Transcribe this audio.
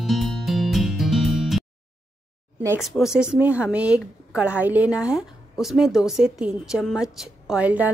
Next process में हमें एक कढ़ाई लेना है, उसमें 2 से 3 चम्मच ऑयल डालना।